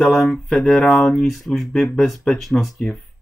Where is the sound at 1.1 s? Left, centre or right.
Centre.